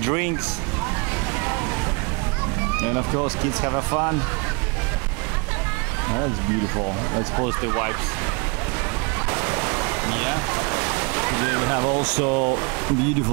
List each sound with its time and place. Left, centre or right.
0.0 s speech: right
2.8 s speech: centre
7.2 s speech: right
9.3 s waves: centre